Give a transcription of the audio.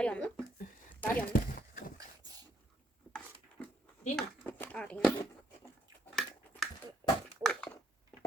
Değil mi? Değil mi? Aa, değil.